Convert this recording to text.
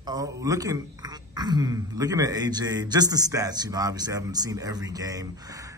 Looking at AJ, just the stats, you know, obviously I haven't seen every game.